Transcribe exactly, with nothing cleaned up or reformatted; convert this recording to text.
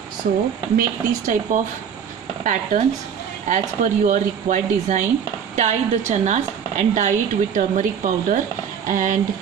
So make these type of patterns as per your required design. Tie the chanas and dye it with turmeric powder and.